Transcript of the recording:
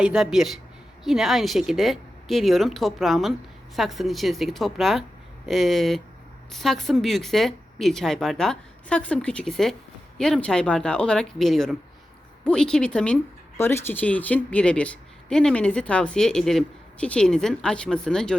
Ayda bir. Yine aynı şekilde geliyorum toprağımın, saksının içerisindeki toprağa, saksım büyükse bir çay bardağı, saksım küçük ise yarım çay bardağı olarak veriyorum. Bu iki vitamin barış çiçeği için birebir. Denemenizi tavsiye ederim. Çiçeğinizin açmasını,